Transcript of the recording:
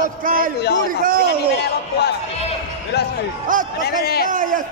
Kāju, turi galvu! Sinne niin menee loppuun asti. Ylös. Atpakaļ Menee, menee. Kājas!